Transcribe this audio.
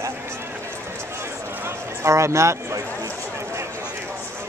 All right, Matt.